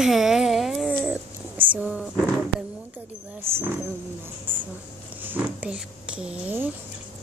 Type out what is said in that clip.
Siamo è molto diverso per un mezzo, perché.